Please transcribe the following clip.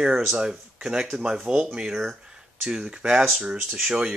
Here is I've connected my voltmeter to the capacitors to show you.